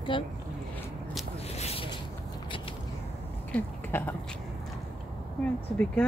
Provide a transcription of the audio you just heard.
Go. Good girl. Meant to be go.